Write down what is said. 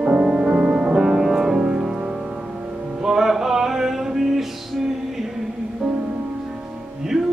But I'll be seeing you.